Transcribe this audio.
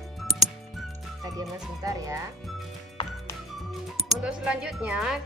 Kita diamkan sebentar ya. Untuk selanjutnya